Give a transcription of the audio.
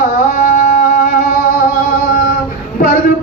ಬರೆದು.